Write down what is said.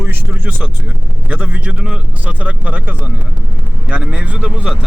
Uyuşturucu satıyor. Ya da vücudunu satarak para kazanıyor. Yani mevzu da bu zaten.